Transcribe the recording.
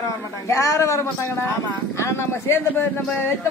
யாரும் வர மாட்டாங்கடா. ஆனா நம்ம சேர்ந்த நம்ம.